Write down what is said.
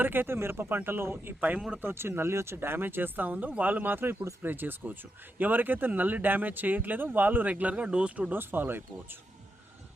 ఎవరికైతే మిరప పంటలో ఈ పైముడత వచ్చి నల్లి వచ్చి డ్యామేజ్ చేస్తూ ఉందో వాళ్ళు మాత్రం ఇప్పుడు స్ప్రే చేసుకోవచ్చు. ఎవరికైతే నల్లి డ్యామేజ్ చేయట్లేదో వాళ్ళు రెగ్యులర్గా dose to dose follow అయిపోవచ్చు.